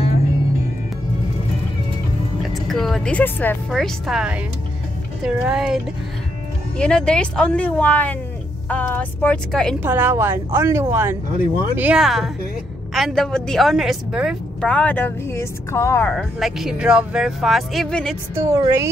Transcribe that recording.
That's good. This is my first time to ride. You know, there is only one sports car in Palawan. Only one. Only one? Yeah. Okay. And the owner is very proud of his car. Like, he drove very fast. Even it's too rainy.